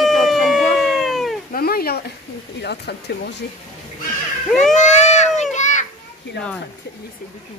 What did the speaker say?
En train de boire. Maman, il est en train de te manger. Maman, regarde. Il est en train de te laisser.